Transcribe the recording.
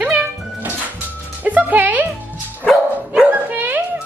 Come here. It's okay. It's okay.